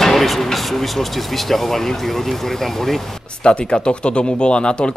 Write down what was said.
Boli v súvislosti s vysťahovaním tých rodín, ktoré tam boli. Statika tohto domu bola natoľko